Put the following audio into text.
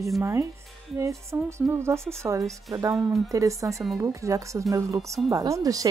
Demais. E esses são os meus acessórios, pra dar uma interessância no look, já que os meus looks são básicos. Quando chega